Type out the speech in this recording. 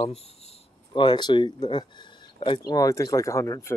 Well, actually, I think like 150.